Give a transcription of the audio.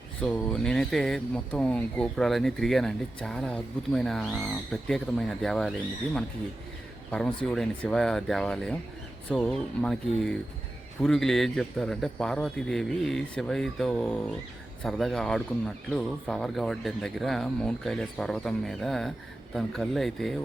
So నేనైతే మొత్తం గోపురాలన్నీ తిరిగానండి. చాలా అద్భుతమైన ప్రత్యేకతమైన దేవాలయం ఇది. మనకి పరమశివుడైన శివ దేవాలయం. సో మనకి పూర్వీకులు ఏం చెప్తారంటే, పార్వతీదేవి శివయ్యతో సరదాగా ఆడుకున్నట్లు ఫ్లవర్ గార్డెన్ దగ్గర మౌంట్ కైలాస్ పర్వతం మీద తన కళ్ళు అయితే.